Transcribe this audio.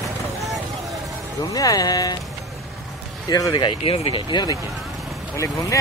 घूमने आए हैं। इधर तो दिखाइए, इधर तो दिखाइए, इधर देखिए, बोले घूमने।